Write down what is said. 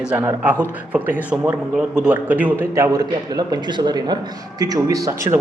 जाणार आहोत. फक्त हे सोमवार, मंगळवार, बुधवार कधी होते त्यावरती आपल्याला 25,000 येणार की 24,700.